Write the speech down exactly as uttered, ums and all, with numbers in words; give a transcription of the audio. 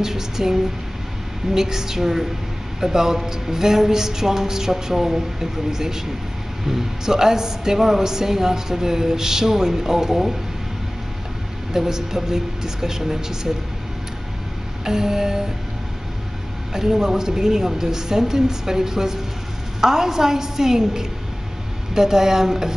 Interesting mixture about very strong structural improvisation. Mm. So as Deborah was saying after the show in O O, there was a public discussion, and she said, uh, I don't know what was the beginning of the sentence, but it was, as I think that I am a